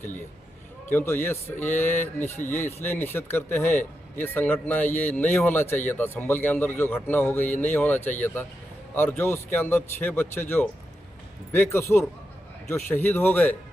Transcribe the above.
के लिए। क्यों तो ये इसलिए निषेध करते हैं, ये संघटना ये नहीं होना चाहिए था। संभल के अंदर जो घटना हो गई ये नहीं होना चाहिए था। और जो उसके अंदर 6 बच्चे जो बेकसूर जो शहीद हो गए।